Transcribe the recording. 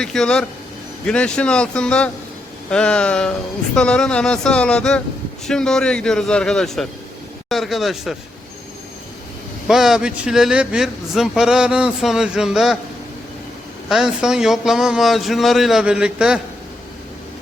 Çekiyorlar. Güneşin altında ustaların anası ağladı. Şimdi oraya gidiyoruz arkadaşlar. Arkadaşlar. Bayağı bir çileli bir zımparanın sonucunda en son yoklama macunlarıyla birlikte.